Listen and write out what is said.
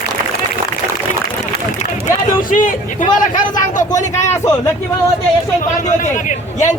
या दिवशी तुम्हाला खरं सांगतो, कोणी काय असो, लकी भाऊ होते, यशवंत पारधी होते.